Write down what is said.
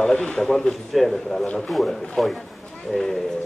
La vita, quando si celebra la natura, che poi